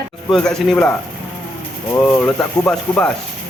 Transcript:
Transfer kat sini pula. Oh, letak kubas-kubas.